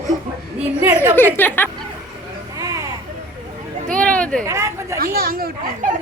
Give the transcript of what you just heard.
நீ இன்னும் எடுக்க. தூரம் ஊது. அங்க அங்க விட்டு.